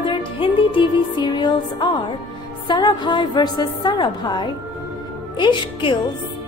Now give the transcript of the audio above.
Hindi TV serials are Sarabhai vs. Sarabhai, Ishq Kills,